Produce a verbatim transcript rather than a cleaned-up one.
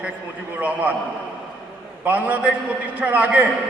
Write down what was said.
শেখ মুজিবুর রহমান। বাংলাদেশ প্রতিষ্ঠার আগে।